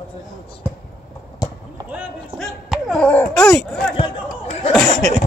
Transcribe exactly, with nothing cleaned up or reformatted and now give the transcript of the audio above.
Ey!